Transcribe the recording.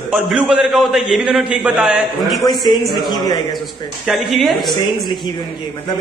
और blue colour का होता है, ये भी उन्होंने ठीक बताया है। उनकी कोई सेइंग्स लिखी हुई है उस पर। क्या लिखी हुई है? सेइंग्स लिखी हुई उनकी, मतलब।